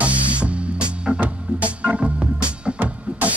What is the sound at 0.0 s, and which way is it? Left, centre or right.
Music, right.